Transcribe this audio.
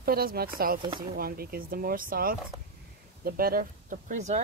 Put as much salt as you want, because the more salt, the better the preserve.